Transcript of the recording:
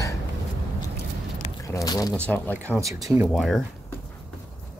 Kind of run this out like concertina wire.